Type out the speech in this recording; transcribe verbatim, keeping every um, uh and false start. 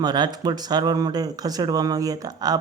રાજકોટ સારવાર માટે ખસેડવામાં આવ્યા હતા. આ.